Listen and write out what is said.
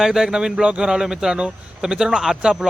एकदा एक नवीन ब्लॉग घेऊन आलो मित्रांनो. तर मित्रांनो, आजचा ब्लॉग.